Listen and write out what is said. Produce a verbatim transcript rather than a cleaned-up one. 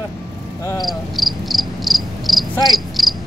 uh, site.